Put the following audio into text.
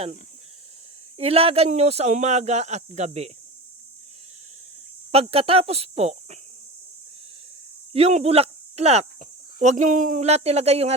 Ilagan nyo sa umaga at gabi. Pagkatapos po, yung bulaklak, huwag nyong lahat ilagay yung